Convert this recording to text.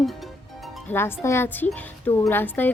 রাস্তায় আছি, তো রাস্তায়।